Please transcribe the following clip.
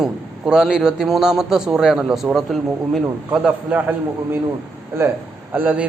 ഖുർആനിലെ 23-ാമത്തെ സൂറയാണല്ലോ സൂറത്തുൽ മുഅ്മിനൂൻ. ഖദ് അഫ്ലഹൽ മുഅ്മിനൂൻ അല്ലേ? അല്ലദീന.